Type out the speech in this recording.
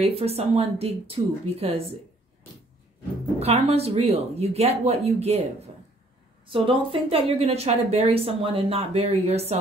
For someone, dig too, because karma's real. You get what you give. So don't think that you're going to try to bury someone and not bury yourself.